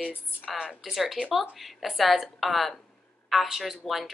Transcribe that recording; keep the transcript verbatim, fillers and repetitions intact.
Um, dessert table that says um, Asher's Wonder.